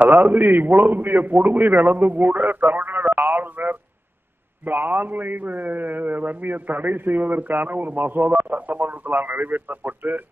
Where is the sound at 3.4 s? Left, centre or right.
Right.